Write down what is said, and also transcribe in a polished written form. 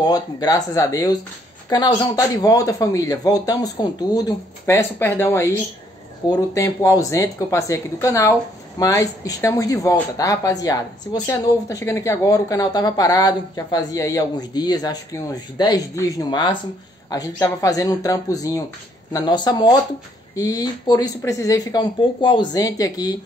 Ótimo, graças a Deus. O canalzão tá de volta, família. Voltamos com tudo. Peço perdão aí por o tempo ausente que eu passei aqui do canal, mas estamos de volta, tá, rapaziada? Se você é novo, tá chegando aqui agora, o canal tava parado, já fazia aí alguns dias, acho que uns 10 dias no máximo. A gente tava fazendo um trampozinho na nossa moto e por isso precisei ficar um pouco ausente aqui.